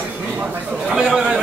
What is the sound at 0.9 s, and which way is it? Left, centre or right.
Speech, centre.